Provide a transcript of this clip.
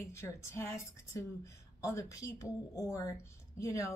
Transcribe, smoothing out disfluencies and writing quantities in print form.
Your task to other people, or, you know,